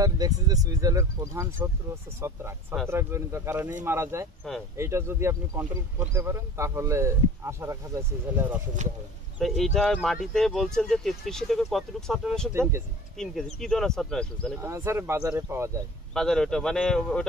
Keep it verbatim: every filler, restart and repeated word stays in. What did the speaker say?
দেখছি যে সুইজালের প্রধান শত্রু হচ্ছে ছত্রাক, ছত্রাক জনিত কারণেই মারা যায়। এইটা যদি আপনি কন্ট্রোল করতে পারেন তাহলে আশা রাখা যায় সুইজালের অসুবিধা হবে না। তো এইটা মাটিতে বলছেন যে তেত্রিশশো থেকে কতটুকু ছত্রাকনাশক? তিন কেজি। তিন কেজি। কি ধরনের ছত্রাকনাশক দেন এটা? স্যার বাজারে পাওয়া যায়। বাজারে ওটা মানে ওটা।